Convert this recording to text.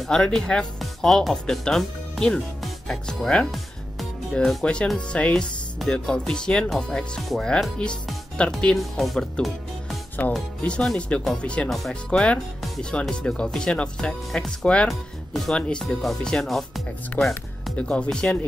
I already have all of the term in x square. The question says the coefficient of x square is 13 over 2. So this one is the coefficient of x square, this one is the coefficient of x square, this one is the coefficient of x square. The coefficient.